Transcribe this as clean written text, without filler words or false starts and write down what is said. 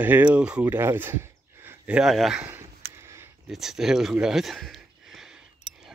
Heel goed uit. Ja. Dit ziet er heel goed uit.